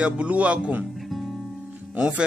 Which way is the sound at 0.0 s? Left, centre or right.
Right.